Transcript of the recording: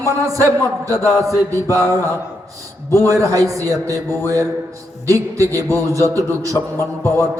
আছে, মর্যাদা আছে, দিবা। বউয়ের হাইসিয়াতে, বউয়ের দিক থেকে বউ যতটুকু সম্মান পাওয়ার।